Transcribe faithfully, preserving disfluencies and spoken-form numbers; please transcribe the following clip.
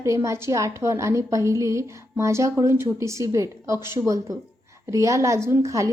प्रेमाची आठवण आणि पहिली माझ्याकडून छोटीशी भेट, अक्षू बोलतो. रिया लाजून खाली.